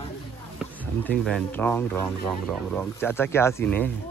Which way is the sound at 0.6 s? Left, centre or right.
Centre.